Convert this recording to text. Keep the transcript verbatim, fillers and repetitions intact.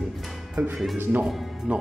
Hopefully there's not, not